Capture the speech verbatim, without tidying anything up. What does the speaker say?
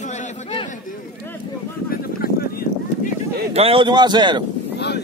Ganhou de um a zero.